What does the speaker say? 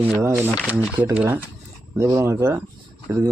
தான் இதை நான் கேட்டுக்கிறேன். அதே போல் இதுக்கு.